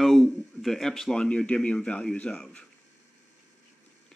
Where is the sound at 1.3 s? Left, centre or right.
Left.